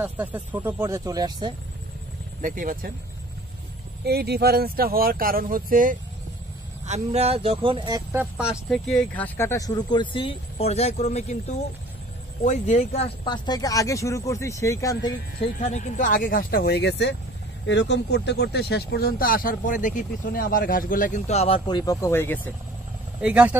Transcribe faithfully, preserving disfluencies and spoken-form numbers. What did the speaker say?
আস্তে আস্তে ছোট পর্যায়ে চলে আসছে, দেখতেই পাচ্ছেন। এই ডিফারেন্সটা হওয়ার কারণ হচ্ছে আমরা যখন একটা পাশ থেকে ঘাস কাটা শুরু করছি, পর্যায়ক্রমে কিন্তু ওই যেই ঘাস পাশ থেকে আগে শুরু করছি সেইখান থেকে সেইখানে কিন্তু আগে ঘাসটা হয়ে গেছে। এরকম করতে করতে শেষ পর্যন্ত আসার পরে দেখি পিছনে আবার ঘাসগুলা কিন্তু আবার পরিপক্ক হয়ে গেছে। এই ঘাসটা।